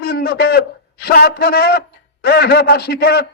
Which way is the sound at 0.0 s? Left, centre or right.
Left.